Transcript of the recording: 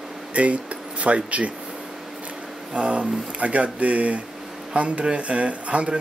8 5G. I got the 100.